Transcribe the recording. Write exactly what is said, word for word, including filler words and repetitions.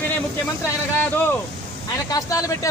వినే ముఖ్యమంత్రి ఆయన కాదు. ఆయన కష్టాలు పెట్టే.